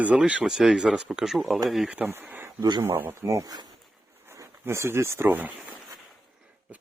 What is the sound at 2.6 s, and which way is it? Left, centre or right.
Speech, right.